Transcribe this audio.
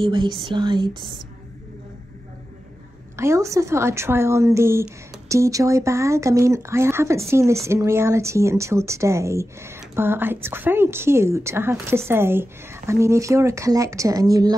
Way slides. I also thought I'd try on the DJoy bag. I mean, I haven't seen this in reality until today, but it's very cute, I have to say. I mean, if you're a collector and you